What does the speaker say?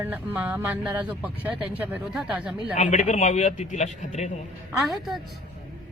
मानणारा जो पक्ष आहे, त्यांच्या विरोधात आज आम्ही लढत आंबेडकर माविआत येतील अशी खात्री आहे तुम्हाला? आहेतच.